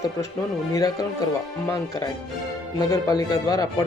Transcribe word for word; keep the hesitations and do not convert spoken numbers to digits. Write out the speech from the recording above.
પ્રશ્નોનું નિરાકરણ કરવા માંગ કરાઈ. નગરપાલિકા દ્વારા.